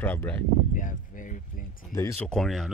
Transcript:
Crab, right? They are very plenty. They used to come here.